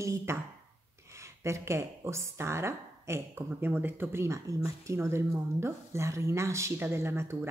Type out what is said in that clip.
Perché Ostara è, come abbiamo detto prima, il mattino del mondo, la rinascita della natura.